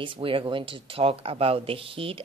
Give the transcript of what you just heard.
We are going to talk about the heat.